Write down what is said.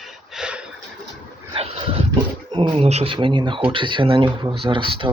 Ну, щось мені не хочеться на нього зараз ставити.